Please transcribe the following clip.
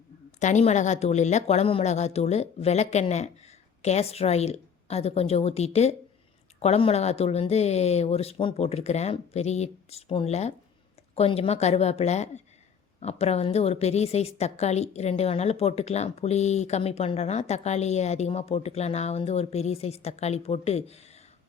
தனி மிளகாத்தூள் இல்லை, குழம்பு மிளகாத்தூள், விளக்கெண்ணெய், கேஸ்டர் ஆயில் அது கொஞ்சம் ஊற்றிட்டு, குழம்பு மிளகாத்தூள் வந்து ஒரு ஸ்பூன் போட்டிருக்கிறேன் பெரிய ஸ்பூனில். கொஞ்சமாக கருவேப்பிலை, அப்புறம் வந்து ஒரு பெரிய சைஸ் தக்காளி ரெண்டு வேணாலும் போட்டுக்கலாம். புளி கம்மி பண்ணுறேன்னா தக்காளி அதிகமாக போட்டுக்கலாம். நான் வந்து ஒரு பெரிய சைஸ் தக்காளி போட்டு.